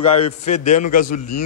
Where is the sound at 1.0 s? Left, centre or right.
Left.